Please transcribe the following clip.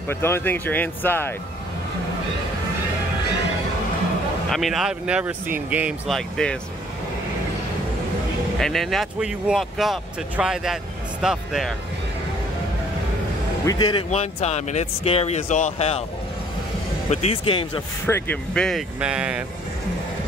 But the only thing is you're inside. I mean, I've never seen games like this. And then that's where you walk up to try that stuff there. We did it one time and it's scary as all hell. But these games are freaking big, man.